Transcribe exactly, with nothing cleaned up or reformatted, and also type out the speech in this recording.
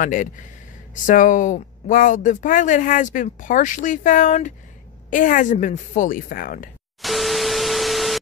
So, while the pilot has been partially found, it hasn't been fully found.